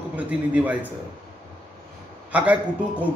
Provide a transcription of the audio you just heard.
लोकप्रतिनिधी व्हायचं? हा काय कुटुंब.